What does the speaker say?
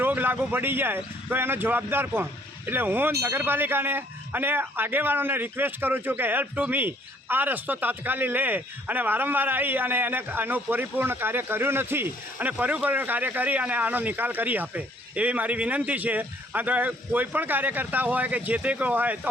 રોગ લાગુ પડી જાય તો એનો જવાબદાર કોણ? એટલે હું નગરપાલિકાને અને આગેવાનોને રિક્વેસ્ટ કરું છું કે help to me, આ રસ્તો તાત્કાલિક લે અને વારંવાર આવી અને એને આનું પરિપૂર્ણ કાર્ય કર્યું નથી અને પરિપૂર્ણ કાર્ય કરી અને આનો નિકાલ કરી આપે એવી મારી વિનંતી છે. આ તો કોઈ પણ કાર્યકર્તા હોય કે જે તે કોઈ હોય તો.